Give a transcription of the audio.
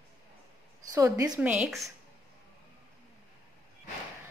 So this makes